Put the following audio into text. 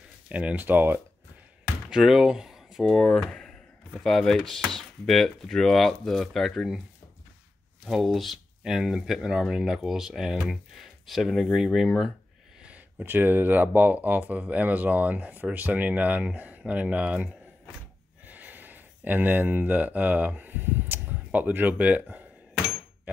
And install it. Drill for the 5/8 bit to drill out the factory holes and the pitman arm and knuckles, and 7-degree reamer, which is I bought off of Amazon for $79.99, and then the bought the drill bit.